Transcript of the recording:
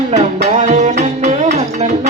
தானே நன்னே.